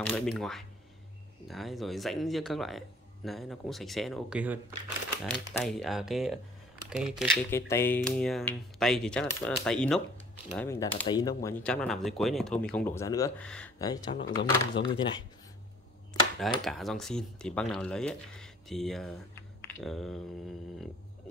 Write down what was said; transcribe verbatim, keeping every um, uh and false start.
Lẫn bên ngoài. Đấy, rồi rãnh riêng các loại đấy, nó cũng sạch sẽ, nó ok hơn. Đấy, tay à, cái cái cái cái cái tay tay thì chắc là vẫn là tay inox. Đấy, mình đặt là tay inox mà, nhưng chắc nó nằm dưới cuối này thôi, mình không đổ ra nữa. Đấy, chắc nó cũng giống giống như thế này. Đấy, cả gioăng xin thì bác nào lấy ấy, thì uh, uh,